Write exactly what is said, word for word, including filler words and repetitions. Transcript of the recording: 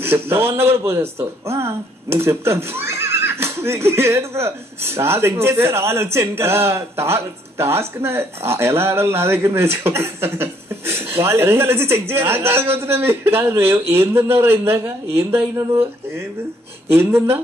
No అన్న కూడా పోసేస్తావు. ఆ, నేను చెప్తాను నీకు ఏంటి bro? Task check చేస్తారు వాళ్ళు వచ్చి వెనకాల. ఆ, టా- టాస్క్ నా- ఎలా ఆడాలి నా దగ్గర నేర్చుకో. వాళ్ళు వెనకాల వచ్చి చెక్ చేయాలి. నాకు టాస్క్ వచ్చినా మీకు కాదు, నువ్వు ఏం- ఏం తిన్నావురా ఇందాక? ఏం తాగినావు నువ్వు? ఏంటి? ఏం తిన్నావు?